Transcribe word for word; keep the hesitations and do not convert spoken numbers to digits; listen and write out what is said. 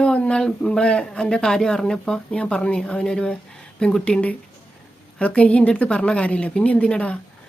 എന്നാൽ നമ്മളെ എന്റെ കാര്യം അറിഞ്ഞപ്പോൾ ഞാൻ പറഞ്ഞു അവനൊരു പെൺകുട്ടിയുണ്ട്, അതൊക്കെ ഈ എന്റെ അടുത്ത് പറഞ്ഞ കാര്യമില്ല, പിന്നെ എന്തിനടാ?